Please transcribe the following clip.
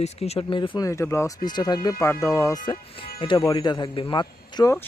Screenshot মেরে ফেলুন। এটা ব্লাউজ পিসটা থাকবে, পাড় দেওয়া আছে, এটা বডিটা থাকবে মাত্র।